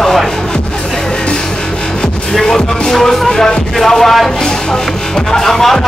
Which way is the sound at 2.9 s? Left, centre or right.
Centre.